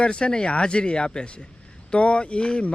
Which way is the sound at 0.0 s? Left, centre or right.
Left.